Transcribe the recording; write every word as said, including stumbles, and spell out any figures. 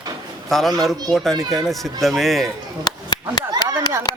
తల నరుక్కోవటానికైనా సిద్ధమే. అంత కాదండి, అంత.